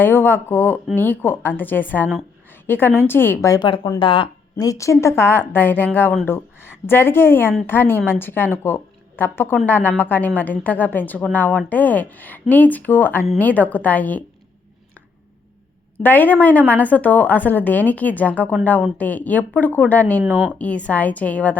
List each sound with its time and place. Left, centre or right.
0.0 s a woman's voice: left
3.4 s a woman's voice: left
16.0 s a woman's voice: left
20.2 s speech: right
20.5 s a woman's voice: left